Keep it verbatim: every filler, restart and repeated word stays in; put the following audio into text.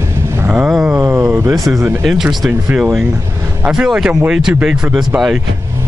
Oh, this is an interesting feeling. I feel like I'm way too big for this bike.